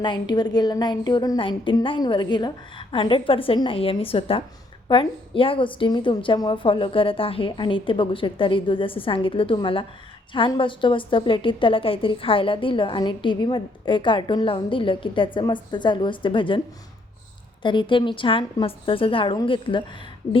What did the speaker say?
90वर गेलं, 90वरून 99वर गेलं. 100% नाही आहे मी स्वतः, पण या गोष्टी मी तुमच्यामुळं फॉलो करत आहे. आणि इथे बघू शकता, रिदू जसं सांगितलं तुम्हाला, छान बसतो बसतो प्लेटीत त्याला काहीतरी खायला दिलं आणि टीव्हीमध्ये कार्टून लावून दिलं की त्याचं मस्त चालू असते भजन. तर इथे मी छान मस्त असं झाडून घेतलं.